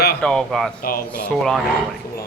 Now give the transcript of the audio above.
Top class. Top class. 16 kilo والی۔ 16۔